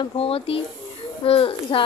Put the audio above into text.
बहुत ही।